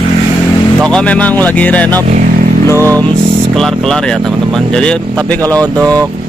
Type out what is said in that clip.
Toko memang lagi renov, belum kelar-kelar ya teman-teman. Jadi tapi kalau untuk